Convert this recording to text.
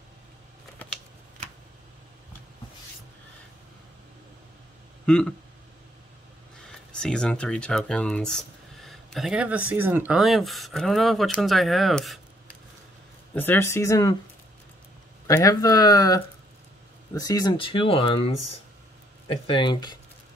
Season 3 tokens. I think I have the season, I only have, I don't know which ones I have. Is there season, I have the season 2 ones, I think.